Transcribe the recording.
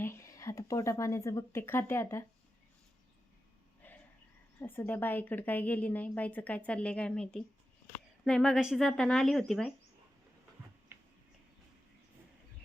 आता पोटा पाण्याचं बघते, खाते आता. असू द्या, बाईकडं काय गेली नाही. बाईचं काय चाललंय काय माहिती. नाही, मगाशी जाताना आली होती बाई.